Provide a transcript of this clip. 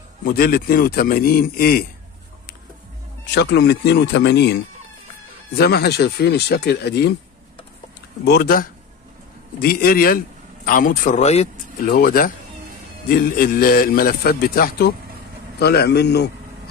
موديل 82 A، شكله من 82 زي ما إحنا شايفين الشكل القديم. بوردة دي اريال عمود في ال right اللي هو ده، دي الملفات بتاعته طالع منه.